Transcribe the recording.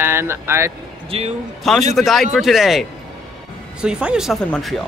And I do. Thomas is the guide for today. So you find yourself in Montreal.